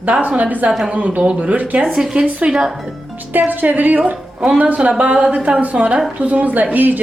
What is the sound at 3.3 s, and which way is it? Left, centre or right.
A woman's voice, right.